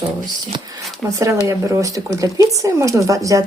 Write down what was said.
Соусі. Моцарелу я беру ось таку для піци, можна взяти.